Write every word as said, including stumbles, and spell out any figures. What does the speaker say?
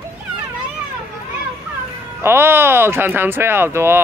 哦，糖糖吹好多。